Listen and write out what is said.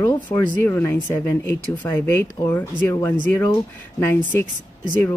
4097-8258 or 010-96.